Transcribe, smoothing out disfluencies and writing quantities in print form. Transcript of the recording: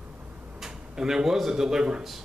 And there was a deliverance.